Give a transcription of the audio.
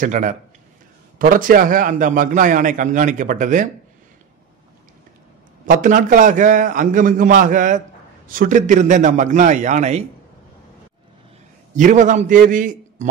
சென்றனர். தொடர்ச்சியாக அந்த மக்னா யானை கண்காணிக்கப்பட்டது. 10 நாட்களாக அங்குமிங்குமாக சுற்றித்திருந்த இந்த மக்னா யானை 20ஆம் தேதி.